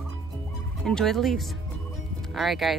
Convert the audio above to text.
Enjoy the leaves. All right, guys.